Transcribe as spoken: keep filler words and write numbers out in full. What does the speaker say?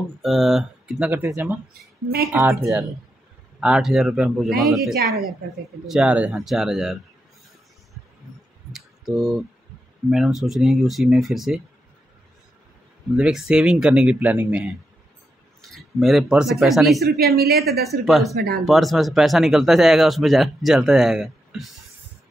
आ, कितना करते थे जमा? मैं आठ हज़ार, आठ हज़ार रुपये हम लोग जमा करते। चार हज़ार करते थे। चार हज़ार, हाँ चार हज़ार। तो मैडम सोच रही हैं कि उसी में फिर से मतलब एक सेविंग करने की प्लानिंग में है। मेरे पर्स से पैसा नहीं, बीस रुपया मिले तो दस रुपया उसमें डाल, पर्स में से पैसा निकलता जाएगा, उसमें जा, जलता जाएगा।